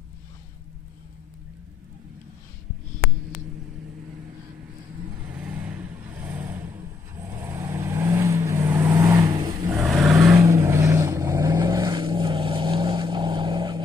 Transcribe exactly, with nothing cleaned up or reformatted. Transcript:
(no speech)